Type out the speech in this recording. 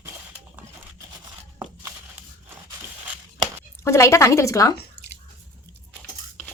கொஞ்சம் லைட்டாக தண்ணி தெளிச்சுக்கலாம்.